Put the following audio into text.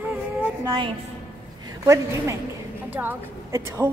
Nice. What did you make? A dog. A toy.